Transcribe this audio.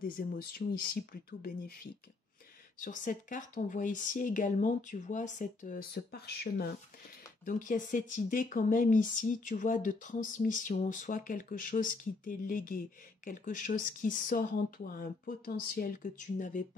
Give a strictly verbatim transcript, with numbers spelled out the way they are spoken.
Des émotions ici plutôt bénéfiques. Sur cette carte, on voit ici également, tu vois, cette, ce parchemin. Donc, il y a cette idée quand même ici, tu vois, de transmission, soit quelque chose qui t'est légué, quelque chose qui sort en toi, un potentiel que tu n'avais pas.